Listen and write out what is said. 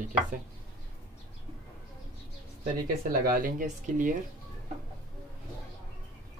तरीके से लगा लेंगे इसकी लेयर।